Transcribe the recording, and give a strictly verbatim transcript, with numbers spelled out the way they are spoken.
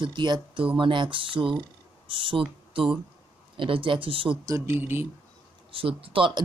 তিয়াত্তর মানে একশো সত্তর, এটা হচ্ছে একশো সত্তর ডিগ্রি। সত্তর।